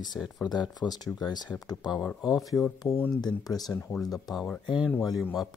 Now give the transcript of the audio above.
Reset. For that, first you guys have to power off your phone, then press and hold the power and volume up.